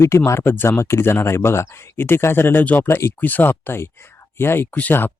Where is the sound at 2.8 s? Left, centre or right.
Left.